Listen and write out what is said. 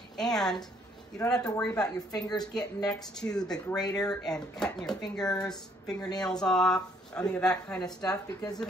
And you don't have to worry about your fingers getting next to the grater and cutting your fingers, fingernails off, any of that kind of stuff, because it